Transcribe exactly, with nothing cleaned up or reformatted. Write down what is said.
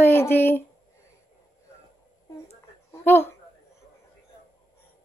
Lady. Oh.